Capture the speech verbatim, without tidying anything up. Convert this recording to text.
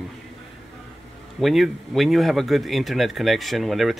When you when you have a good internet connection, when everything